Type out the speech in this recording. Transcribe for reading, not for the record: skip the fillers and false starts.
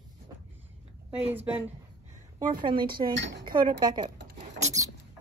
Lady's been more friendly today. Coda, back up.